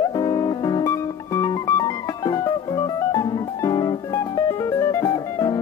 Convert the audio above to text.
(no speech)